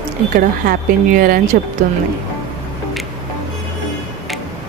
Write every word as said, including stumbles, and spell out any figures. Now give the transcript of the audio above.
ఇక్కడ happy new year అని చెప్తుంది.